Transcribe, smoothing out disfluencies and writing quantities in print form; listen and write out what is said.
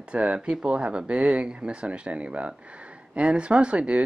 People have a big misunderstanding about. And it's mostly due